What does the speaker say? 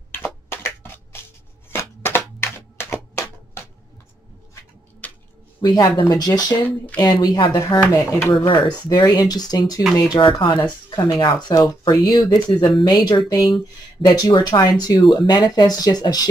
We have the Magician and we have the Hermit in reverse. Very interesting, two major arcanas coming out. So for you, this is a major thing that you are trying to manifest, just a